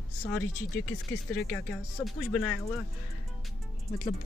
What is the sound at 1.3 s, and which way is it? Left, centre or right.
Speech, centre.